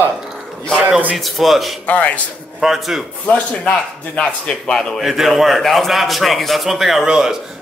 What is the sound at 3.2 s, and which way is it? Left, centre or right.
Speech, left.